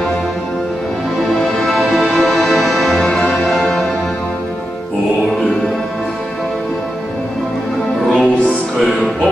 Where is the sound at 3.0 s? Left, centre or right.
Centre.